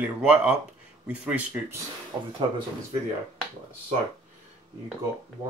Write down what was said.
Right up with 3 scoops of the purpose of this video. So you've got